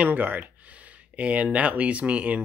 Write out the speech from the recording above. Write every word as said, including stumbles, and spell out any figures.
Vanguard. And that leads me in.